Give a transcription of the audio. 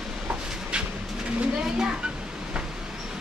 भैया।